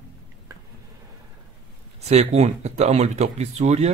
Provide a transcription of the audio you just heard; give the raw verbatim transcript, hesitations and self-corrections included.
سيكون التأمل بتوقيت سوريا.